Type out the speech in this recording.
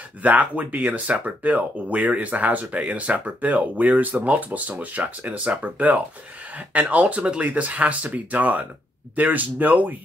That would be in a separate bill. Where is the hazard pay? In a separate bill. Where is the multiple stimulus checks? In a separate bill. And ultimately, this has to be done. There's no